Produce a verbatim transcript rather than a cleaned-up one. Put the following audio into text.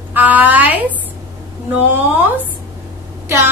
Eyes, nose,